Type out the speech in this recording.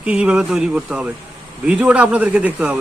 কীভাবে তৈরি করতে হবে, ভিডিওটা আপনাদেরকে দেখতে হবে।